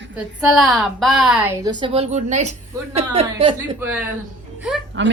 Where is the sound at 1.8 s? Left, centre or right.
Centre.